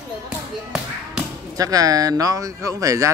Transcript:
Chắc là nó cũng phải ra.